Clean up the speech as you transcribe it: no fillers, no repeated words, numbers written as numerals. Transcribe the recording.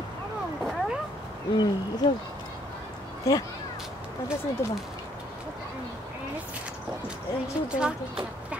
What on earth? Ikaw. Tara. Atas na ito ba? What on earth are you talking about?